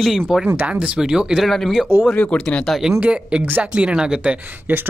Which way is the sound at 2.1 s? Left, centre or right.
Left.